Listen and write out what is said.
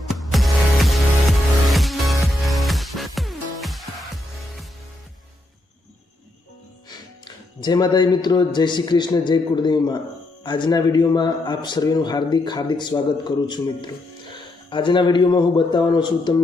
જય માતાજી મિત્રો, જય શ્રી કૃષ્ણ, જય કુળદેવીમાં. આજના વિડીયોમાં આપ સર્વેનું હાર્દિક હાર્દિક સ્વાગત કરું છું મિત્રો. આજના વિડીયોમાં હું બતાવવાનો છું તમને.